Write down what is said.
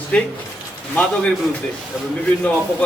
District মাদকের বিরুদ্ধে এবং বিভিন্ন।